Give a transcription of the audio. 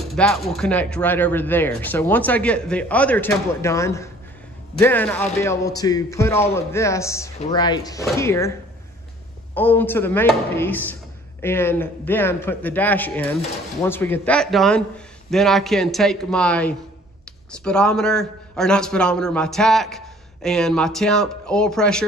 That will connect right over there. So once I get the other template done, then I'll be able to put all of this right here onto the main piece and then put the dash in. Once we get that done, then I can take my speedometer, or not speedometer, my tach and my temp, oil pressure.